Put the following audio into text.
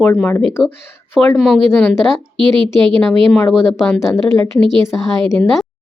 Fold ಮಾಡಬೇಕು. Fold ಮುಗಿದ ನಂತರ ಈ ರೀತಿಯಾಗಿ ನಾವು ಏನು ಮಾಡ್ಬೋದಪ್ಪ ಅಂತಂದ್ರೆ ಲಟ್ಟಣಿಗೆಯ ಸಹಾಯದಿಂದ.